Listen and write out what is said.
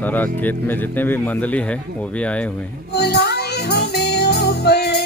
सारा खेत में जितने भी मंडली है वो भी आए हुए हैं।